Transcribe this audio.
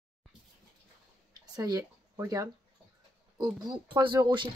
Ça y est, regarde. Au bout, 3 € chez.